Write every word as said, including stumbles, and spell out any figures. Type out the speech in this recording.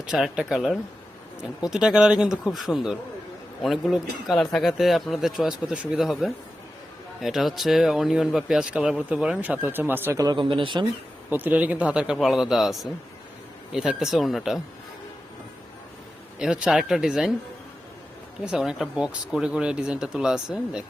হচ্ছে আরেকটা কালার। প্রতিটা কালারই কিন্তু খুব সুন্দর। অনেকগুলো কালার থাকাতে আপনাদের চয়েস করতে সুবিধা হবে। এটা হচ্ছে অনিয়ন বা পেঁয়াজ কালার বলতে পারেন, সাথে হচ্ছে master colour combination. প্রতিটারই কিন্তু হাতার কাপড় আলাদা দেওয়া আছে। এই থাকতেছে ওড়নাটা। এ হচ্ছে আরেকটা ডিজাইন, ঠিক আছে? অনেকটা বক্স করে করে ডিজাইনটা তোলা আছে, দেখেন।